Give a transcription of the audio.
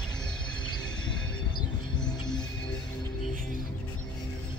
(no speech)